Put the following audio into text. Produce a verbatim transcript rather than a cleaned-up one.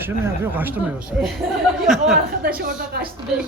Şey mi yapıyor, kaçtı mı yoksa? Yok, o arkadaş orada kaçtı.